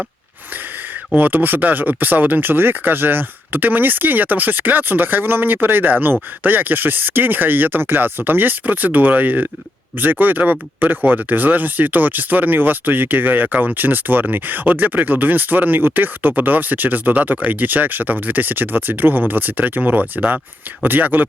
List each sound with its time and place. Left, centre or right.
1.1 s speech: right